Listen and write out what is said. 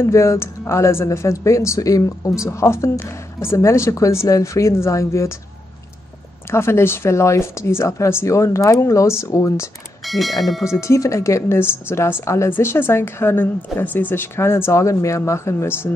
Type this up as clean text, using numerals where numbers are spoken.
Wird. Alle seine Fans beten zu ihm, um zu hoffen, dass der männliche Künstler in Frieden sein wird. Hoffentlich verläuft diese Operation reibungslos und mit einem positiven Ergebnis, sodass alle sicher sein können, dass sie sich keine Sorgen mehr machen müssen.